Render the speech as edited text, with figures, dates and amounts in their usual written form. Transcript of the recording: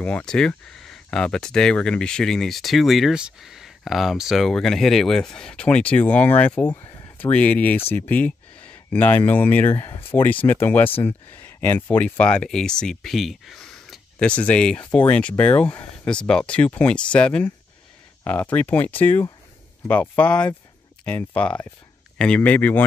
Want to. But today we're going to be shooting these 2 liters. So we're going to hit it with 22 long rifle, 380 ACP, 9mm, 40 Smith & Wesson, and 45 ACP. This is a 4-inch barrel. This is about 2.7, 3.2, about 5, and 5. And you may be wondering